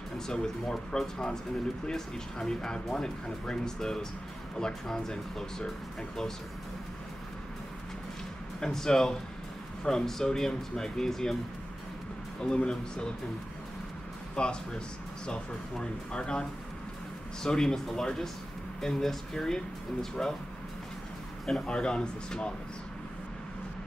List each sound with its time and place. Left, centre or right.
0.3 s speech: centre
8.5 s speech: centre
12.4 s speech: centre
14.3 s speech: centre
21.5 s speech: centre